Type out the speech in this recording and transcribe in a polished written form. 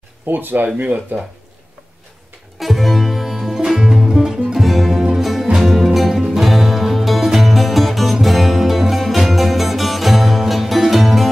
Pucaj, Mileta.